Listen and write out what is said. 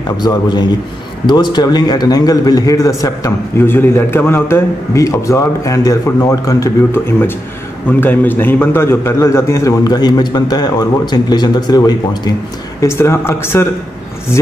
Absorb हो जाएंगी। Those travelling at an angle will hit the septum, usually lead का बना होता है, be absorbed and therefore not contribute to image. उनका इमेज नहीं बनता, जो पैरेलल जाती हैं सिर्फ उनका ही इमेज बनता है और वो सिंटिलेशन तक सिर्फ वही पहुंचती हैं। इस तरह अक्सर।